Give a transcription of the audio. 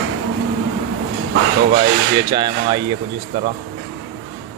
तो गाइस ये चाय मंगाई है कुछ इस तरह।